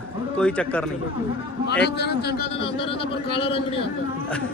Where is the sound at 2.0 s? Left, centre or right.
Left.